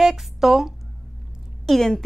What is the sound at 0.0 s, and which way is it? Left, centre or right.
Speech, centre.